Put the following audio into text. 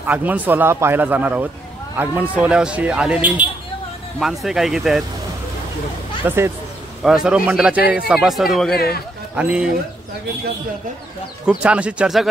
आगमन सोहळा पाहायला जाणार आहोत. आगमन सोहळ्याशी आलेली माणसे काही गीते आहेत, तसेच सर्व मंडळाचे सभासद वगैरे आणि खूप छान अशी चर्चा.